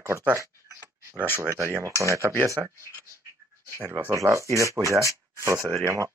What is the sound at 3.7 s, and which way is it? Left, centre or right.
Speech, right.